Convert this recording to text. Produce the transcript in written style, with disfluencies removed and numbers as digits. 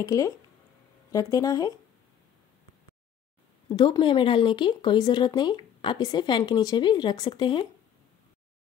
के लिए रख देना है। धूप में हमें डालने की कोई ज़रूरत नहीं, आप इसे फ़ैन के नीचे भी रख सकते हैं।